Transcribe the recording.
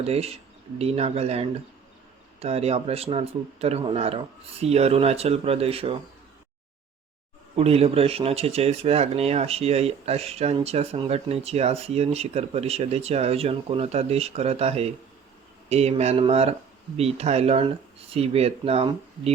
Pradesh, D Nagaland. तर या प्रश्नाचं उत्तर होणार सी अरुणाचल प्रदेश. पुढील प्रश्न, 46व्या आग्नेय आशियाई राष्ट्रांच्या संघटनेची आसियन शिखर परिषदेचे आयोजन कोणता देश करत आहे? A Myanmar, B Thailand, C Vietnam, D.